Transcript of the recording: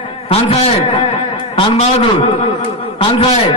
Khan Saheb, Khan Bahadur, Khan Saheb.